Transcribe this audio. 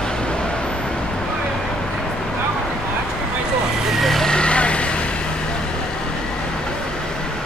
Eu tenho que explicar a matemática, mas ó, eu tô.